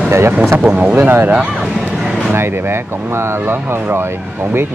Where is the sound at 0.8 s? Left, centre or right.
Right.